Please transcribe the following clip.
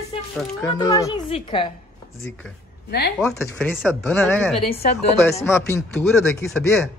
Tá ficando modelagem zica. Zica. Né? Ó, tá diferenciadona, né, cara? Diferenciadona, Pô, parece uma pintura daqui, sabia?